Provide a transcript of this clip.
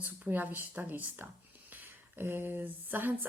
Pojawi się ta lista. Zachęcam.